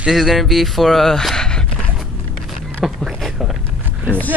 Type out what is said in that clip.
This is going to be for a... Oh my god.